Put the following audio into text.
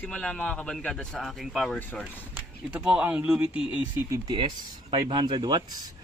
Simula mga kabankada sa aking power source. Ito po ang Bluetti AC50S, 500 watts.